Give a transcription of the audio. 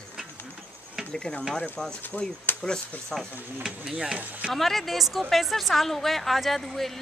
लेकिन हमारे पास कोई पुलिस प्रशासन नहीं आया। हमारे देश को 65 साल हो गए आज़ाद हुए।